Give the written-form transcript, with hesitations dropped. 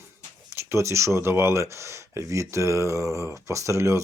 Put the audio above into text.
Тіктоці, що давали від пастерельозу.